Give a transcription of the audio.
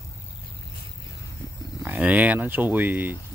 Mẹ nó xui.